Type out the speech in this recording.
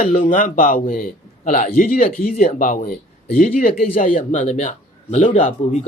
လုပ်ငန်းအပါဝင်ဟလာအရေးကြီးတဲ့ခရီးစဉ်အပါဝင်အရေးကြီးတဲ့ကိစ္စရပ်မှန်သမျှမလုပ်တာပိုပြီး။